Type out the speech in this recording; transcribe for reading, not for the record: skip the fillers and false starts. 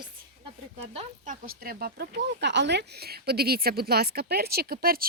Наприклад, да, також треба прополка, але подивіться, будь ласка, перчики. Перчики.